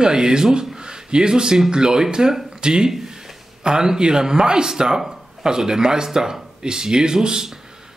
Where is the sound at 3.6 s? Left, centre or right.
Right.